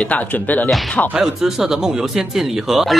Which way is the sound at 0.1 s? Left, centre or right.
Left.